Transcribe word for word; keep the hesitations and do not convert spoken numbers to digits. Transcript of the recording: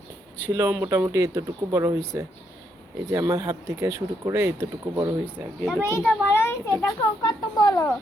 ছিল মোটামুটি এতটুকু বড় হয়েছে, এই যে আমার হাত থেকে শুরু করে এতটুকু বড় হয়েছে। আগে এরকম এটা বড় হয়েছে, দেখো কত বড়।